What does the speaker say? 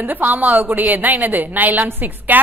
இருந்து ஃபார்ம் ஆகக்கூடியது தான் என்னது? நைலான் 6.